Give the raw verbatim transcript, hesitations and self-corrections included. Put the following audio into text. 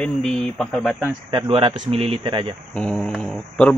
Di pangkal batang sekitar dua ratus mililiter aja. Oh, per